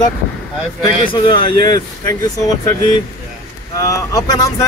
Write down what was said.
Thank you so much, yes, thank you so much sir ji. आपका नाम sir?